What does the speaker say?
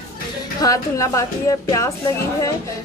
हाथ धुलना बाकी है, प्यास लगी है।